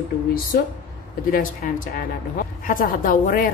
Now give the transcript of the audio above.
Dhaweyso hadduu Ilaahi subxaana watacaala dhaho, xataa haddaa wareer.